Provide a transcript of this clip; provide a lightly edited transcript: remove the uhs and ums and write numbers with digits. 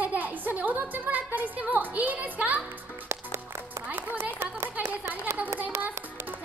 で一緒に踊ってもらったりしてもいいですか？最高です。温かいです。ありがとうございます。